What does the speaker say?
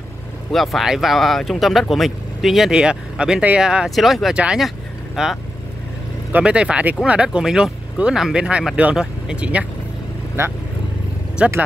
Quẹo phải vào trung tâm đất của mình. Tuy nhiên thì ở bên tay, xin lỗi, quẹo trái nhá. Đó. Còn bên tay phải thì cũng là đất của mình luôn, cứ nằm bên hai mặt đường thôi anh chị nhá. Đó. Rất là